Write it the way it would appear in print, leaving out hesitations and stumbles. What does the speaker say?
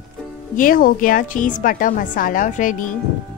ये हो गया चीज़ बटर मसाला रेडी।